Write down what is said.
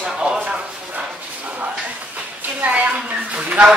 กินอะไรอ่ะ กินข้าว